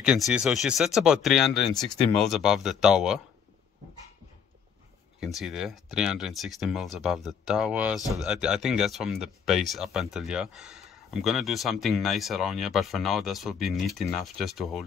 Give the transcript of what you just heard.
You can see, so she sits about 360 mils above the tower. You can see there, 360 mils above the tower. So I think that's from the base up until here. I'm going to do something nice around here, but for now this will be neat enough just to hold.